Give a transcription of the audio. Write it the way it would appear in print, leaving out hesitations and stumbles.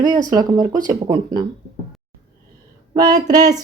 20వ శ్లోకం వరకు చెప్పుకుంటున్నాం. వక్ర.